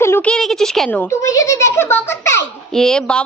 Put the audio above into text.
লুকিয়ে রেখেছিস কেন? তুমি যদি দেখে বকো তাই। এ বাবা।